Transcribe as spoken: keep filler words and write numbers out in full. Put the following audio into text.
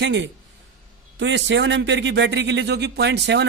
देखेंगे तो ये सेवन एम्पियर की बैटरी के लिए जो कि पॉइंट सेवन।